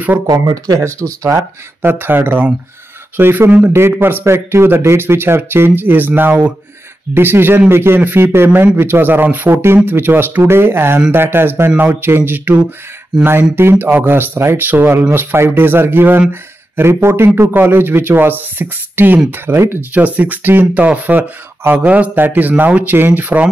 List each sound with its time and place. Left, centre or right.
0.3 s speech: right
0.8 s speech: right
19.8 s speech: centre